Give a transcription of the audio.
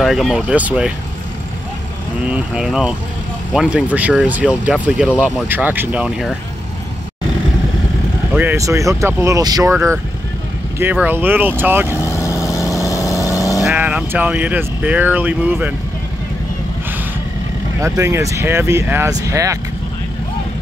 Drag him out this way. I don't know. One thing for sure is he'll definitely get a lot more traction down here. Okay, so he hooked up a little shorter. Gave her a little tug. And I'm telling you, it is barely moving. That thing is heavy as heck.